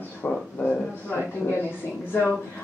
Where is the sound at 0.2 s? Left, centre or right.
Left.